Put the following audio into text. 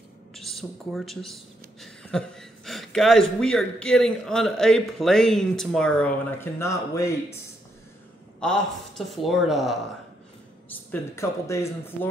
Just so gorgeous. Guys, we are getting on a plane tomorrow and I cannot wait. Off to Florida. Spend a couple days in Florida.